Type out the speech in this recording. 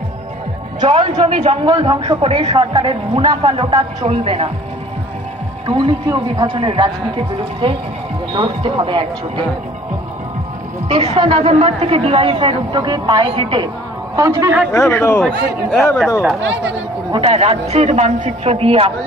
জল, জমি, জঙ্গল ধ্বংস করে সরকারের মুনাফা লোটা চলবে না। দুর্নীতি ও বিভাজনের রাজনীতির বিরুদ্ধে লড়তে হবে একজোটে। 3রা নভেম্বর থেকে ডিওয়াইএফআই এর উদ্যোগে পায়ে হেঁটে কোচবিহার থেকে শুরু হয়েছে ইনসাফ যাত্রা। গোটা রাজ্যের মানচিত্র দিয়ে।